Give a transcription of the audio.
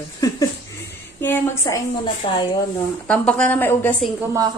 Ngayon, magsaing muna tayo, no? Tambak na naman ugasin ko, mga.